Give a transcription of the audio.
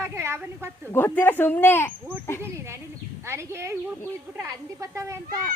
ಯಾವನಿಗೆ ಗೊತ್ತು? ಗೊತ್ತಿಲ್ಲ, ಸುಮ್ಮನೆ. ಹುಟ್ಟಿದೀನಿ ನನಗೆ. ಇವಳು ಕುಯ್ದ್ಬಿಟ್ರೆ ಹಂದಿ ಬರ್ತವೆ ಅಂತ.